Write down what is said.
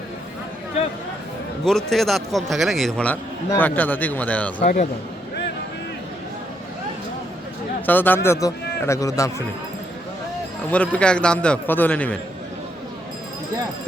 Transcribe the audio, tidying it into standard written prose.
গরুর থেকে দাঁত কম থাকে নাকি ঘোড়ার? কয়েকটা দাঁতই কমা দেখা যাচ্ছে। ছয়টা দাম। চাচা দাম দেও তো, একটা গরুর দাম শুনি। মুরব্বীকে এক দাম দেও, কত হলে নেবেন?